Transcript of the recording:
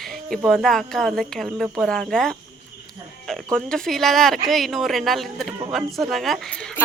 இப்போ வந்து அக்கா வந்து கிளம்பி போகிறாங்க. கொஞ்சம் ஃபீலாக தான் இருக்குது. இன்னும் ஒரு 2 நாள் இருந்துட்டு போவான்னு சொன்னாங்க.